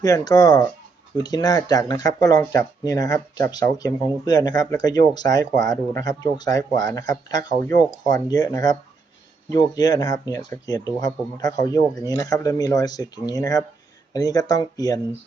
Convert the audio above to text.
พื่อนก็อยู่ที่หน้าจักรนะครับ ก็ลองจับนี่นะครับ จับเสาเข็มของเพื่อนนะครับ แล้วก็โยกซ้ายขวาดูนะครับ โยกซ้ายขวานะครับ ถ้าเขาโยกคอนเยอะนะครับ โยกเยอะนะครับ เนี่ยสังเกตดูครับผมถ้าเขาโยกอย่างนี้นะครับ แล้วมีรอยสึกอย่างนี้นะครับ อันนี้ก็ต้องเปลี่ยน